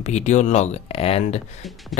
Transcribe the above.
Video log and.